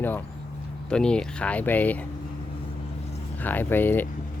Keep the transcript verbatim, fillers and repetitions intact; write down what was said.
น้อง ตัวนี้ขายไป ขายไป